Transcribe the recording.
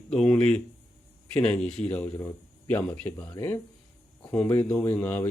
3 4ဖြစ်နိုင်ခြေရှိတာကိုကျွန်တော်ပြမှာဖြစ်ပါတယ်။ခွန်ပိတ်3ပိတ်5ပိတ်။